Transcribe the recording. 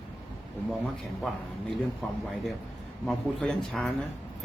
ผมมองว่าแข็งกว่าในเรื่องความไวด้วยมาพูดเขายังช้านะ